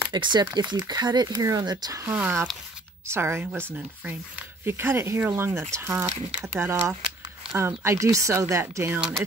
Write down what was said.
Except if you cut it here on the top, sorry, I wasn't in frame. If you cut it here along the top and cut that off, I do sew that down.